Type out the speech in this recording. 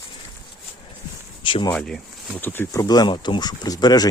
Чималі. Ну, тут і проблема в тому, що при збереженні.